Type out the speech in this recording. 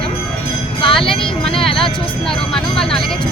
వాళ్ళని మనం ఎలా చూస్తున్నారో మనం వాళ్ళని అలాగే.